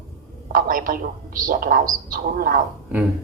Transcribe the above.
เอาไปบ่อยู่ เครียดหลาย สูนหลาย